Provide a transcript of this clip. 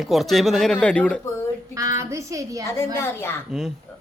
കുറച്ച് കഴിയുമ്പോ നിങ്ങൾ രണ്ടും അടികൂടെ. അത് ശരിയാ. അതെന്താ അറിയാ?